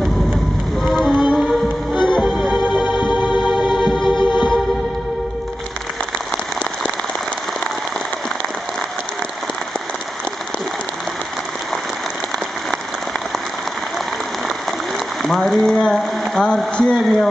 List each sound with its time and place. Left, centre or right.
0.8 s music: centre
2.1 s organ: centre
2.9 s organ: left
3.3 s organ: centre
15.2 s a sound: centre